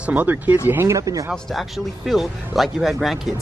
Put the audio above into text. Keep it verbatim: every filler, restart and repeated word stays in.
Some other kids, you hang it up in your house to actually feel like you had grandkids.